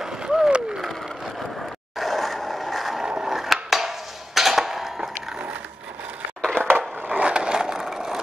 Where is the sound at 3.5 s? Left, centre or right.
Centre.